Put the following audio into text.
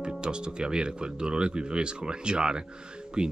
Piuttosto che avere quel dolore qui preferisco mangiare. Quindi.